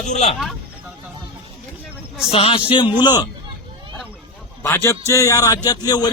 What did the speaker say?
राजूरला 600 मुलं भाजपचे या राज्यातले.